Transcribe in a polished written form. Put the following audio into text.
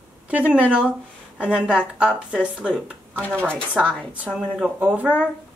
through the middle, and then back up this loop on the right side. So I'm going to go over